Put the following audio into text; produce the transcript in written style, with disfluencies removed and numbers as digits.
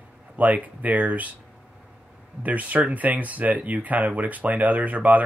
Like there's certain things that you kind of would explain to others are bothering.